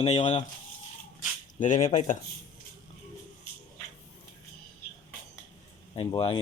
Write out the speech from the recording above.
Na yung ano. Dali, may pa ita. Ay, buhangin.